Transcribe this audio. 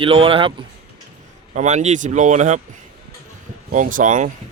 กิโลนะครับ ประมาณ 20 โลนะครับ องค์สอง